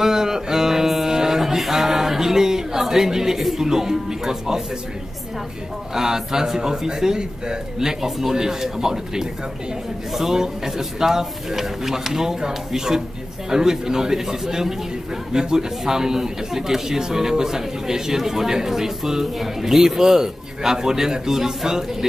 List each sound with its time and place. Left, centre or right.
0.0 s music: centre
1.1 s a sound: centre
3.5 s speech: centre
5.9 s speech: centre
10.3 s speech: centre